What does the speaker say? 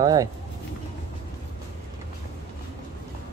Ơi.